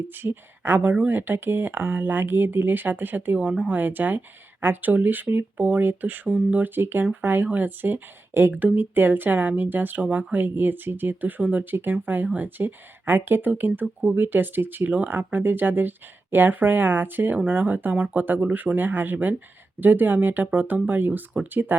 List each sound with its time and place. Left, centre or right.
0.1 s speech: right
13.8 s speech: centre
14.2 s speech: right